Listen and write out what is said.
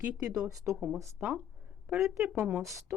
Дійти до ось того моста, перейти по мосту.